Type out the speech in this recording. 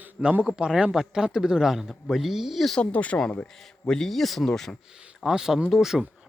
നമുക്ക് പറയാൻ പറ്റാത്ത വിധം ഒരു ആനന്ദം, വലിയ സന്തോഷമാണത്, വലിയ സന്തോഷം. ആ സന്തോഷവും.